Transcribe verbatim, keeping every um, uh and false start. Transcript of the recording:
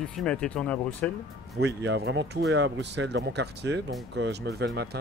Du film a été tourné à Bruxelles. Oui, il y a vraiment tout est à Bruxelles, dans mon quartier. Donc euh, je me levais le matin.